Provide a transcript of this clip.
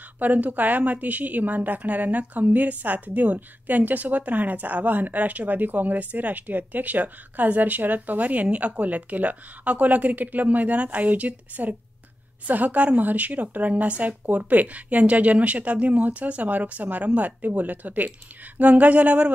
परंतु काळ्या मातीशी इमान राखणाऱ्यांना खंबीर साथ देऊन त्यांच्यासोबत राहण्याचं आवाहन राष्ट्रवादी काँग्रेसचे राष्ट्रीय अध्यक्ष खासदार शरद पवार यांनी अकोल्यात केलं. अकोला क्रिकेट क्लब मैदानात आयोजित सहकार महर्षी डॉ. अण्णासाहेब कोरपे यांच्या जन्मशताब्दी महोत्सव समारोप समारंभात ते बोलत होते. गंगाजलावर.